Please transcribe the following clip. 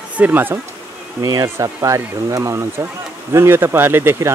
शिरमा छौँ। मेयर साहब पारी ढुङ्गामा हुनुहुन्छ। जुन यो तपाईँहरूले देखिरहनु।